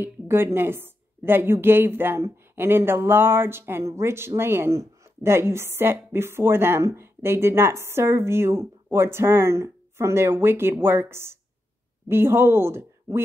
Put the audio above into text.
Goodness that you gave them, and in the large and rich land that you set before them, they did not serve you or turn from their wicked works. Behold, we